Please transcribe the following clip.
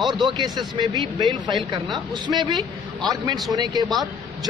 और दो केसेस में भी बेल फाइल करना, उसमें भी आर्गुमेंट्स होने के बाद।